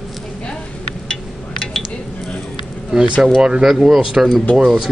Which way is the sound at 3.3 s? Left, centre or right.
Right.